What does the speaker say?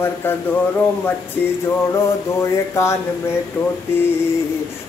कंदोरो मच्छी जोड़ो, दोय कान में टोटी।